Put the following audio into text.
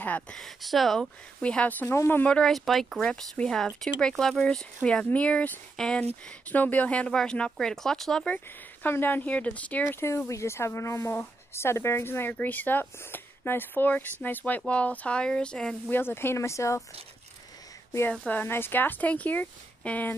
Have. So we have some normal motorized bike grips, we have two brake levers, we have mirrors, and snowmobile handlebars and upgraded clutch lever. Coming down here to the steer tube, we just have a normal set of bearings in there greased up. Nice forks, nice white wall tires, and wheels I painted myself. We have a nice gas tank here, and